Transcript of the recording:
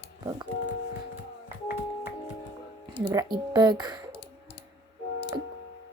Pyk. Dobra, i pyk. Pyk.